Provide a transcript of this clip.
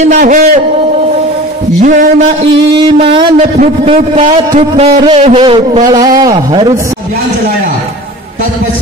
न हो, यूं न ईमान फुटपाथ पर हो पड़ा हर अभियान चलाया। तत्पश्चात।